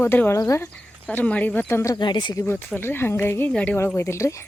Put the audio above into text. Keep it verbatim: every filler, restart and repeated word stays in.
ಹೋದ್ರಿ ಒಳಗೆ. ಅವ್ರು ಮಳೆ ಬತ್ತಂದ್ರೆ ಗಾಡಿ ಸಿಗಿ ಬೀಳ್ತದಲ್ರಿ, ಹಾಗಾಗಿ ಗಾಡಿ ಒಳಗೆ ಒಯ್ದಿಲ್ಲ ರೀ.